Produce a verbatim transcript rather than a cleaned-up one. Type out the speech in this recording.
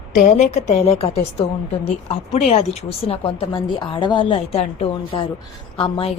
తేలేక తేలేక తెస్తూ ఉంటుంది. అప్పుడే అది చూసిన కొంతమంది ఆడవాళ్ళు అయితే అంటూ ఉంటారు, అమ్మాయి.